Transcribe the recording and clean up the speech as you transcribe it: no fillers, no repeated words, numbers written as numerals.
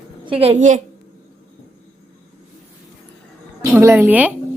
ठीक आहे, ये. भूक लागली आहे.